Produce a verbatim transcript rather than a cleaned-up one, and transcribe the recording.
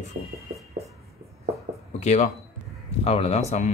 Four. ஓகேவா? அவ்வளோதான் some.